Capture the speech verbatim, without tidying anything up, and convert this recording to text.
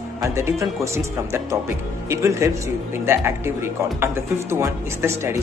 and the different questions from that topic. It will help you in the active recall. And the fifth one is the study.